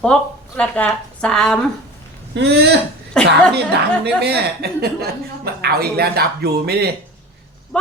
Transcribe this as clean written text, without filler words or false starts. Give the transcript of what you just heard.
6แล้วก็3 เออสามนี่ดังนี่แม่ มาเอาอีกแล้วดับอยู่ไหมนี่